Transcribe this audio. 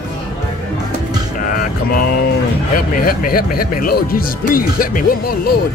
Ah, come on. Help me, help me, help me, help me. Lord Jesus, please help me. One more, Lord.